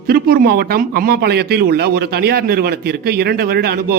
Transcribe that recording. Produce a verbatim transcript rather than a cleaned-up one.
திருப்பூர் மாவட்டம் அம்மாபாளையத்தில் உள்ள ஒரு தனியார் நிறுவனத்திற்கு இரண்டு வருட அனுபவம்.